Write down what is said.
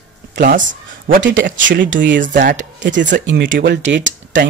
class. What it actually do is that it is an immutable date time.